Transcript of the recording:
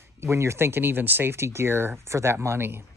when you're thinking even safety gear for that money.